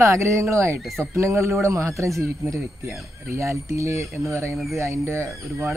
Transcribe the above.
ആഗ്രഹങ്ങളുമായിട്ട് സ്വപ്നങ്ങളിലൂടെ മാത്രം ജീവിക്കുന്നൊരു വ്യക്തിയാണ്. റിയാലിറ്റിയിൽ എന്ന് പറയുന്നത് അതിന്റെ ഒരുപാട്.